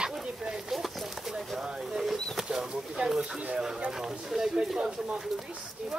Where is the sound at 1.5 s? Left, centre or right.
Centre.